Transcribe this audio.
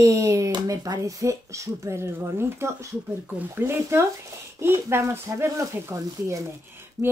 Me parece súper bonito, súper completo y vamos a ver lo que contiene.